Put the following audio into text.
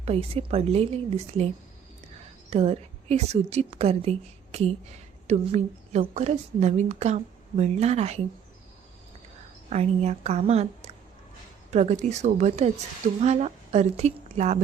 पैसे पडलेले दिसले तर हे सूचित करते की तुम्ही लवकरच नवीन काम मिळणार आहे आणि या कामात प्रगतीसोबतच तुम्हाला आर्थिक लाभ.